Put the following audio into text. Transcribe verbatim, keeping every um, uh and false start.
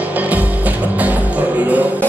Turn it up.